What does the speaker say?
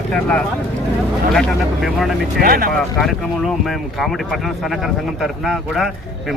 కలెక్టర్లకు మెమోరాండం ఇచ్చే కార్యక్రమంలో మేము కామారెడ్డి పట్టణ స్వర్ణకార సంఘం తరఫున కూడా మేము.